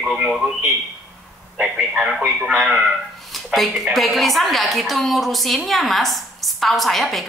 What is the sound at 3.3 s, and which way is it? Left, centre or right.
A woman's voice, centre.